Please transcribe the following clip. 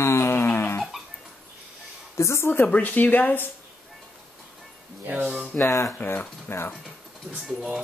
Does this look a bridge to you guys? Yes. No. Nah, no, no. Looks like a wall.